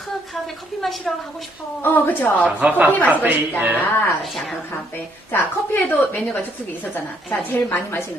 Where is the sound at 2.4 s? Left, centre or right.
Right.